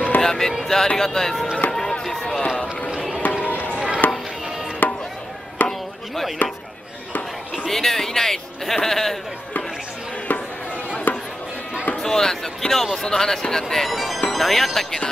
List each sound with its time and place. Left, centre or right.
0.2 s music: centre
0.9 s a man's voice: centre
1.7 s music: centre
2.4 s run: left
3.2 s run: left
4.0 s chopping: left
4.8 s chop: left
6.4 s speech: left
7.7 s a man's voice: centre
11.1 s music: left
12.0 s a man's voice: centre